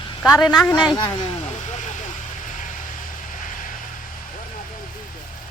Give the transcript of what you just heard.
Current আহে নাই। না।